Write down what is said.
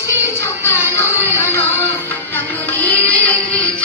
ଚକା ନୟନ ତାକୁ।